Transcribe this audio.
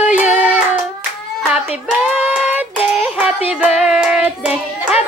You. Happy birthday, happy birthday, happy.